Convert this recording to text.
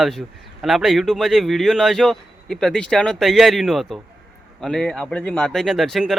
આવશું. અને આપણે યુટ્યુબમાં જે વિડીયો નાખ્યો એ પ્રતિષ્ઠાનો તૈયારીનો હતો અને આપણે જે માતાજીના દર્શન કરવા.